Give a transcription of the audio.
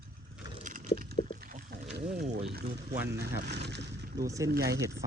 โอ้โห ดูควันนะครับ ดูเส้นใยเห็ดฟ